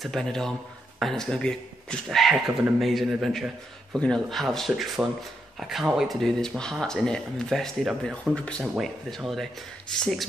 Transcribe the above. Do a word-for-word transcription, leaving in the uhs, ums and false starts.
To Benidorm, and it's gonna be a, just a heck of an amazing adventure. We're gonna have such fun. I can't wait to do this. My heart's in it. I'm invested. I've been a hundred percent waiting for this holiday. Six